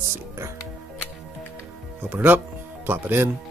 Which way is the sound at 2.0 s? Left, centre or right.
Right.